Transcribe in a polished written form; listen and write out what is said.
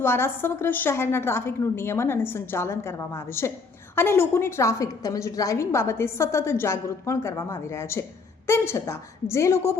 દ્વારા સમગ્ર શહેરના ટ્રાફિકનું નિયમન અને સંચાલન કરવામાં આવે છે અને લોકોની ટ્રાફિક તેમજ ડ્રાઇવિંગ બાબતે સતત જાગૃત પણ કરવામાં આવી રહ્યા છે. તેમ છતાં જે લોકો